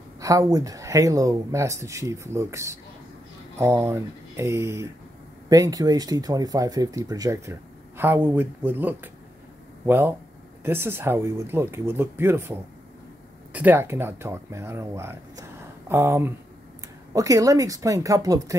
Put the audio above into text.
How would Halo Master Chief looks on a BenQ HD2550 projector? How it would look? Well, this is how it would look. It would look beautiful. Today I cannot talk, man. I don't know why. Okay, let me explain a couple of things.